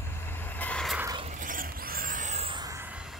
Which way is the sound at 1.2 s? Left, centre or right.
Right.